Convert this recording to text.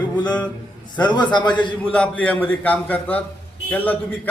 मुलं, सर्व समाजाची मुलं आपली यामध्ये काम करतात, त्यांना तुम्ही.